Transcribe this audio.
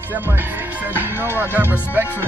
Said my dick says you know I got respect for